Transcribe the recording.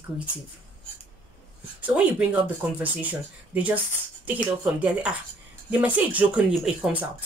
Secretive. So when you bring up the conversation, they just take it up from there. They might say it jokingly, but it comes out.